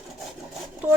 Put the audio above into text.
То.